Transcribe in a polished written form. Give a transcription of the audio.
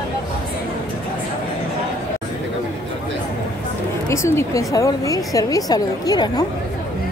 Es un dispensador de cerveza, lo que quieras, ¿no?